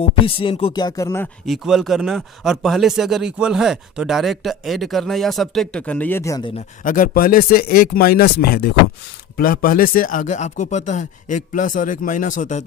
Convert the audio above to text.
Coefficient को क्या करना, इक्वल करना, और पहले से अगर इक्वल है तो डायरेक्ट ऐड करना या सब्ट्रैक्ट करना, ये ध्यान देना। अगर पहले से एक माइनस में है, देखो पहले से अगर आपको पता है एक प्लस और एक माइनस होता है।